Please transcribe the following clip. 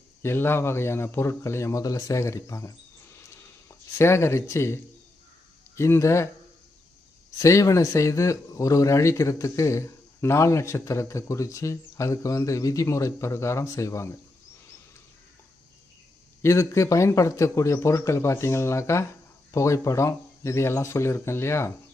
எல்லா வகையான பொருட்களையும் முதல்ல சேகரிப்பாங்க. சேகரித்து இந்த செய்வனை செய்து ஒருவர் அழிக்கிறதுக்கு நாள் நட்சத்திரத்தை குறித்து அதுக்கு விதிமுறை பிரகாரம் செய்வாங்க. இதுக்கு பயன்படுத்தக்கூடிய பொருட்கள் பார்த்திங்கன்னாக்கா புகைப்படம், இதையெல்லாம் சொல்லியிருக்கேன் இல்லையா.